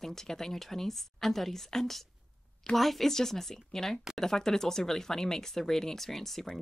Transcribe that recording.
Thing together in your 20s and 30s, and life is just messy, you know? The fact that it's also really funny makes the reading experience super